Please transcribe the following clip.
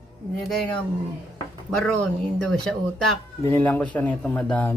Nilagay ng maroon, yun daw sa utak. Binilang ko siya nito madami.